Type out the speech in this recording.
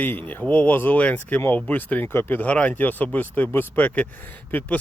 Вова Зеленський мав бистренько під гарантії особистої безпеки підписати.